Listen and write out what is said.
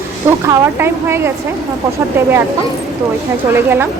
তো খাওয়ার টাইম হয়ে গেছে, প্রসাদ দেবে এখন, তো এখানে চলে গেলাম।